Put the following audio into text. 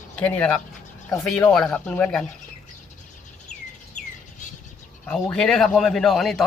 แค่นี้แหละครับ ทั้งสี่ล้อแหละครับมันเหมือนกัน เอาโอเคเด้อครับพ่อแม่พี่น้องอันนี้ตอน